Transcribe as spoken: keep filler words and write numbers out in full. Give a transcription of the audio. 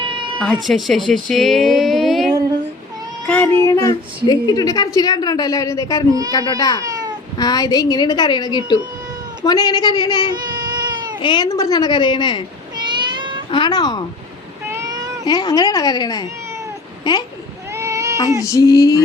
അച്ഛേ, കരയണ. ദേ കിട്ടുന്റെ കരച്ചിൽ കണ്ടോ എല്ലാവരും? ദേ കര കണ്ടോട്ടാ. ആ, ഇതേ ഇങ്ങനെയാണ് കരയണ കിട്ടു. മോനെ എങ്ങനെ കരയണേ? ഏന്നും പറഞ്ഞാണോ കരയണേ? ആണോ? ഏ, അങ്ങനെയാണോ കരയണേ? ഏ, അയ്യേ.